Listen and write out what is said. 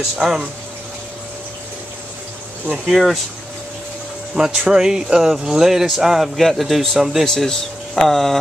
Here's my tray of lettuce. I've got to do some. This is